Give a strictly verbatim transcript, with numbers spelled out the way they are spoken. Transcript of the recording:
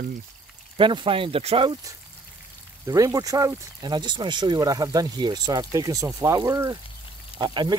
Pan frying the trout, the rainbow trout, and I just want to show you what I have done here. So I've taken some flour, I, I mixed